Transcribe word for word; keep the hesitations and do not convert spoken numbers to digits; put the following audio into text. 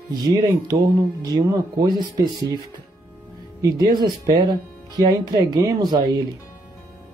Gira em torno de uma coisa específica, e Deus espera que a entreguemos a Ele.